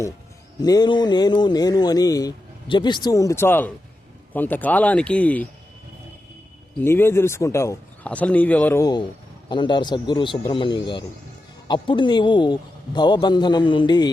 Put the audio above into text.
నేను నేను నేను అని జపిస్తూ ఉండు చాలు. కొంతకాలానికి నీవే తెలుసుకుంటావు అసలు నీవెవరు అని అంటారు సద్గురు సుబ్రహ్మణ్యం గారు. అప్పుడు నీవు భవబంధనం నుండి.